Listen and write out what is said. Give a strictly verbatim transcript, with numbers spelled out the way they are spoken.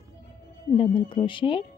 Double crochet.